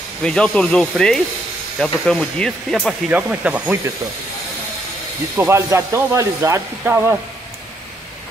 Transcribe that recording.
A gente já autorizou o freio, já trocamos o disco e a pastilha. Olha como é que tava ruim, pessoal. Disco ovalizado, tão ovalizado que tava.